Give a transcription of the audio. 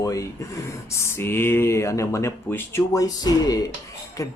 હોય છે. અને મને પૂછ્યું હોય છે કે.